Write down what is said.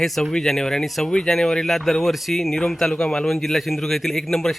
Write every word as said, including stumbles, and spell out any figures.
हे सव्वीस जानेवारी आणि सव्वीस जानेवारीला दरवर्षी निरोम, तालुका मालवण, जिल्हा सिंधुदुर्ग येथील एक नंबर.